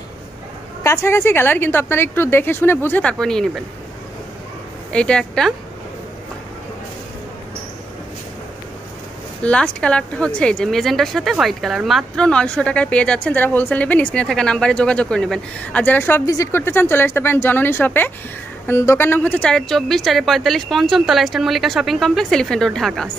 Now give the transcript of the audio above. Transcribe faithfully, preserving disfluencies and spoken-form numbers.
কাছাকাছি কালার, কিন্তু আপনারা একটু দেখে শুনে বুঝে তারপর নিয়ে নেবেন। এইটা একটা লাস্ট কালারটা হচ্ছে এই যে মেজেন্টার সাথে হোয়াইট কালার, মাত্র নয়শো টাকায় পেয়ে যাচ্ছেন। যারা হোলসেল নেবেন স্ক্রিনে থাকা নাম্বারে যোগাযোগ করে নেবেন। আর যারা শপ ভিজিট করতে চান চলে আসতে পারেন জননী শপে। দোকান নাম হচ্ছে চারের চব্বিশ, চারের পঁয়তাল্লিশ, পঞ্চম তলা, Eastern Mallika shopping complex, Elephant Road, Dhaka.